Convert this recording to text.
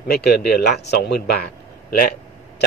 ไม่เกินเดือนละ 20,000 บาท และ